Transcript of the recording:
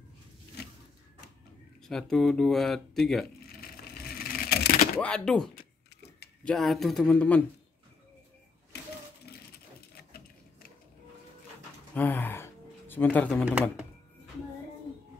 1, 2, 3. Waduh, jatuh teman-teman. Ah, sebentar teman-teman.